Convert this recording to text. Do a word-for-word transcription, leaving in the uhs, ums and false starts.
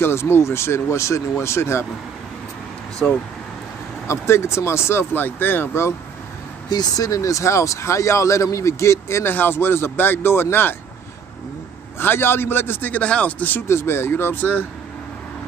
Killers move and shit and what shouldn't and what should happen. So I'm thinking to myself like, damn, bro, he's sitting in this house. How y'all let him even get in the house, whether it's a back door or not? How y'all even let this thing in the house to shoot this man? You know what I'm saying?